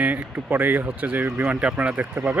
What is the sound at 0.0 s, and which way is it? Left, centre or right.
Speech, right.